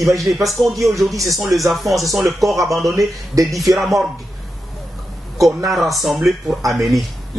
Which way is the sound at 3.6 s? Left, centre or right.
Centre.